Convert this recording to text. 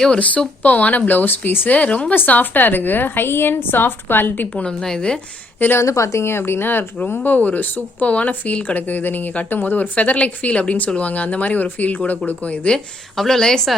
ஒரு சூப்பரான blouse piece, ரொம்ப சாஃப்டாக இருக்குது. High and soft quality Poonam தான் இது. இதில் வந்து பார்த்தீங்க அப்படின்னா ரொம்ப ஒரு சூப்பரான ஃபீல் கிடைக்கும். இதை நீங்கள் கட்டும் போது ஒரு feather like feel அப்படின்னு சொல்லுவாங்க, அந்த மாதிரி ஒரு ஃபீல் கூட கொடுக்கும் இது. அவ்வளோ லேஸாக.